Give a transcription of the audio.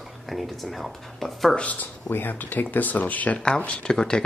I needed some help. But first, we have to take this little shit out to go take